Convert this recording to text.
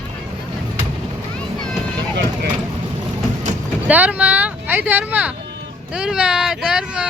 ધર્મ, અય ધર્મ, દુર્વા ધર્મ.